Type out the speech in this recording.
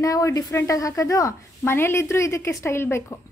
ನಾವು ಡಿಫ್ರೆಂಟಾಗಿ ಹಾಕೋದು, ಮನೇಲಿದ್ದರೂ ಇದಕ್ಕೆ ಸ್ಟೈಲ್ ಬೇಕು.